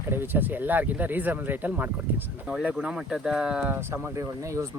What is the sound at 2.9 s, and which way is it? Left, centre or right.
Speech, centre.